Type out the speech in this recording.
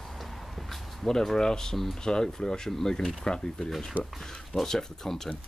Whatever else, and so hopefully I shouldn't make any crappy videos, but well, except for the content.